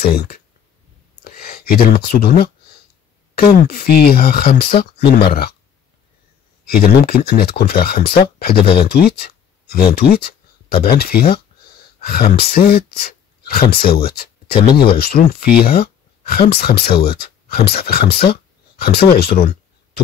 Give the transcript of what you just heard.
5. إذا المقصود هنا كم فيها خمسة من مرة. إذا ممكن أن تكون فيها خمسة بحال دابا 28، 28 طبعا فيها خمسات الخمسوات. 28 فيها خمس خمسوات، خمسة في خمسة 25.